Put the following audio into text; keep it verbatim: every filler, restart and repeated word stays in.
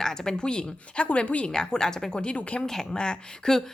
อาจจะเป็นผู้หญิง ถ้าคุณเป็นผู้หญิงนะ คุณอาจจะเป็นคนที่ดูเข้มแข็งมาก คือ